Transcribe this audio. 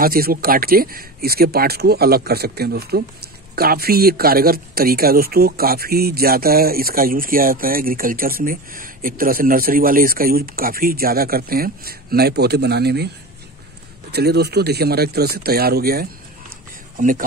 से इसको काट के इसके पार्ट्स को अलग कर सकते हैं दोस्तों। काफ़ी ये कारगर तरीका है दोस्तों, काफ़ी ज़्यादा इसका यूज़ किया जाता है एग्रीकल्चर्स में। एक तरह से नर्सरी वाले इसका यूज काफ़ी ज़्यादा करते हैं नए पौधे बनाने में। तो चलिए दोस्तों, देखिए हमारा एक तरह से तैयार हो गया है। हमने।